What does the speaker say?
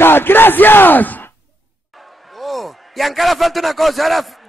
Gràcies! Oh, i encara falta una cosa, ara.